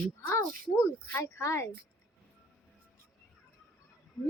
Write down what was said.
Wow, কুল, খাই খাই।